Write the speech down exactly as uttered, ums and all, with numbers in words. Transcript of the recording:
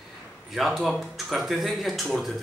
या तो आप करते थे या छोड़ते थे।